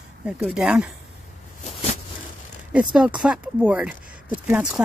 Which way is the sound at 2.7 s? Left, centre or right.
Centre.